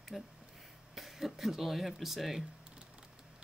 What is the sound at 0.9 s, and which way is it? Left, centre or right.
Speech, centre.